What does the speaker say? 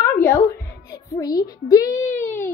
Mario 3D.